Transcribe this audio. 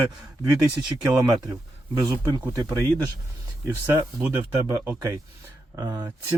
2000 кілометрів. Без зупинку ти приїдеш, і все буде в тебе окей. Ціна.